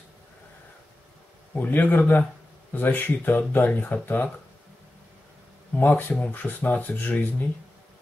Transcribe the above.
У Легарда защита от дальних атак, максимум 16 жизней.